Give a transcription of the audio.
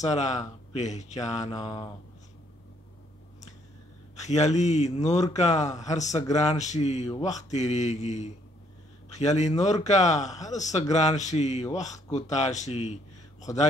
سره پهچان. خیالي نور کا هر څه ګران شي وخت تیریږي، خیالي نور کا هر څه ګران شي وخت کوتاه شي، خدای.